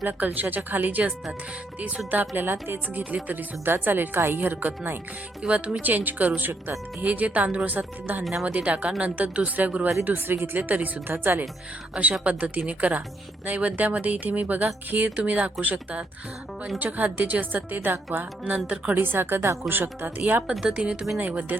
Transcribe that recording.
आपल्या कलशाच्या खाली जे असतात ते सुद्धा आपल्याला तेच घेतले तरीसुद्धा चालेल, काही हरकत नाही, किंवा तुम्ही चेंज करू शकतात. हे जे तांदूळ असतात ते धान्यामध्ये टाका, नंतर दुसऱ्या गुरुवारी दुसरे घेतले तरीसुद्धा चालेल. अशा पद्धतीने करा. नैवेद्यामध्ये इथे मी बघा खीर तुम्ही दाखवू शकतात, पंचखाद्य जे असतात ते दाखवा, नंतर खडीसाखर दाखवू शकतात. या पद्धतीने तुम्ही नैवेद्य.